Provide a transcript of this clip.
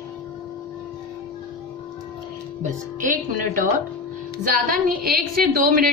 बस 1 मिनट और, ज़्यादा नहीं, 1 से 2 मिनट।